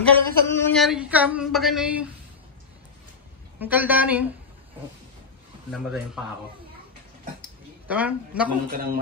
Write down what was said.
Uncle, saan nangyari ka? Bagay na eh. Uncle Danny. Namagay yung pa ako. Tama? Naku. Manong ka ng.